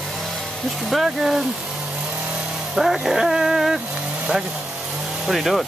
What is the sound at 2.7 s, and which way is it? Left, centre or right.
Dog, centre.